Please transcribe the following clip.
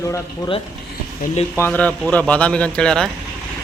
ಲೋಡಾತ್ ಪೂರ. ಎಲ್ಲಿಗಪ್ಪ ಅಂದ್ರೆ ಪೂರ ಬಾದಾಮಿಗೆ ಅಂತ ಹೇಳ್ಯಾರ.